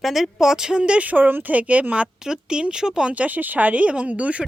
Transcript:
আপনাদের পছন্দের শোরুম থেকে মাত্র 350-এর শাড়ি এবং 200।